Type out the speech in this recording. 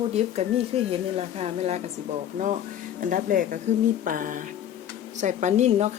ดิบก็มีคือเห็นนี่ล่ะค่ะแม่ลาก็สิบอกเนาะอันดับแรกก็คือมีปลา ใส่ปลานิ่นเนาะ